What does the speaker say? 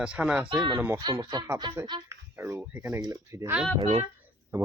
চানা আছে, মানে মস্ত মস্ত সাপ আছে আৰু সেইকাৰণে এইগিলা উঠাই দিয়া গ'ল আৰু।